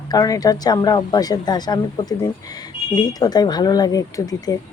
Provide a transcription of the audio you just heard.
কারণ এটা হচ্ছে আমরা অভ্যাসের দাস, আমি প্রতিদিন দিই তো, তাই ভালো লাগে একটু দিতে।